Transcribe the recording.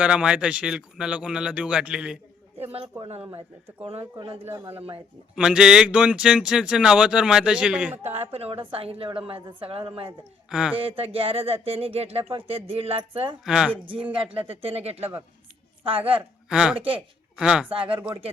करा माहीत असेल कोणाला कोणाला देऊ घातलेले? ते मला कोणाला माहित नाही, ते कोणाला कोणाला दिलं मला माहित नाही. म्हणजे एक दोन चे नावं तर माहीत असेल की? मग काय पण एवढं सांगितलं, एवढं माहित आहे, सगळ्याला माहित आहे. ते तर गॅरेज आहे, त्यांनी घेतलं पण ते 1.5 लाखचं जिम घेतलं, ते त्याने घेतलं बघ, सागर गोडके. सागर गोडके.